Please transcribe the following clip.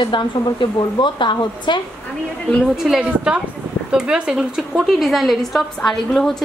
দাম সম্পর্কে বলবো তা হচ্ছে এগুলো হচ্ছে লেডিস টপস। তো ভিউয়ার্স, এগুলো হচ্ছে কোটি design ladies tops, আর এগুলো হচ্ছে।